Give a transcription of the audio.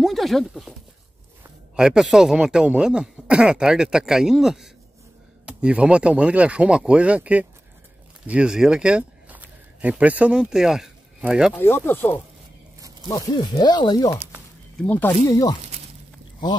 Muita gente, pessoal. Aí, pessoal, vamos até o Mano. A tarde tá caindo. E vamos até o Mano, que ele achou uma coisa que diz ele que é impressionante, ó. Aí, ó. Aí, ó, pessoal. Uma fivela aí, ó. De montaria aí, ó. Ó.